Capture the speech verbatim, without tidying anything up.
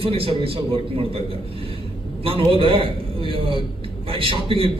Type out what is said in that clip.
Telephony ಸರ್ವಿಸಲ್ಲಿ work ಮಾಡ್ತಾ ಇದ್ದೆ. ನಾನು ಹೋದೆ, ಶಾಪಿಂಗ್.